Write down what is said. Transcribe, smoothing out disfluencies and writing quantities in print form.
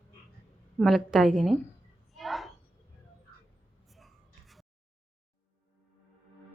ಮಲಗ್ತಾ ಇದ್ದೀನಿ.